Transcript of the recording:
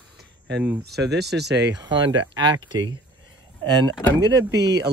And so this is a Honda Acty, and I'm gonna be a